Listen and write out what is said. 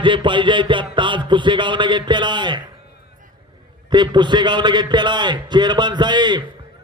जे पाहिजे त्या तास पुसेगावनं घेतलेला आहे, ते पुसेगावनं घेतलेला आहे. चेअरमन साहेब.